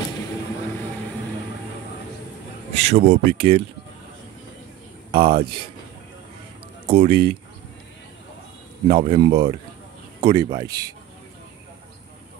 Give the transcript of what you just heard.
শুভ বিকেল। আজ 20 নভেম্বর 2022।